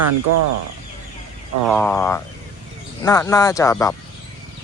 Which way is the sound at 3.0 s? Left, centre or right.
Centre.